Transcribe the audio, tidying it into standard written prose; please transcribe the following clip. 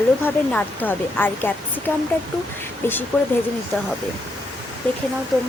ভালোভাবে নাড়তে হবে আর ক্যাপসিকামটা একটু বেশি করে ভেজে নিতে হবে। দেখে নাও তোমরা।